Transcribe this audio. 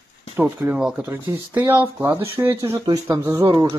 Тот коленвал, который здесь стоял, вкладыши эти же, то есть там зазоры уже.